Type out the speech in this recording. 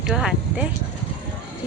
একটু হাঁটতে।